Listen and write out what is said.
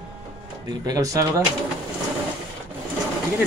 Di pega sana ka. Sige.